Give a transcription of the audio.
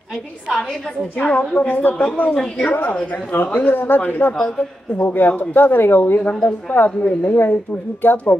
Shooting on पर रहेगा तब ना वो रुकेगा। शूटिंग रहना कितना पैकअप हो गया तब क्या करेगा वो? एक घंटा रुका, अभी नहीं आई तो फिर क्या प्रॉब्लम?